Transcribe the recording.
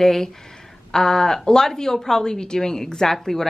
Today, a lot of you will probably be doing exactly what